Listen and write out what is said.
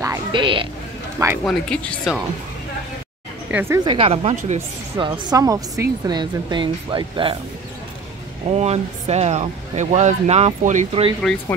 Like that. Might want to get you some. Yeah, it seems they got a bunch of this summer seasonings and things like that on sale. It was $9.43, $3.23.